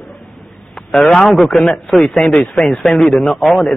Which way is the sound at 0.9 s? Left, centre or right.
Centre.